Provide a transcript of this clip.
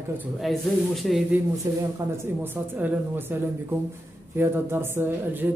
وبركاته. أعزائي المشاهدين متابعين قناة إيموسات، أهلا وسهلا بكم في هذا الدرس الجديد.